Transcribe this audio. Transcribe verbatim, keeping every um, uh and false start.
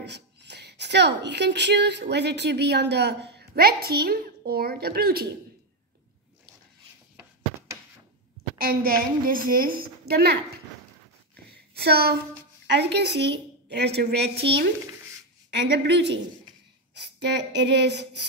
So you can choose whether to be on the red team or the blue team. And then this is the map. So as you can see, there's the red team and the blue team. There it is.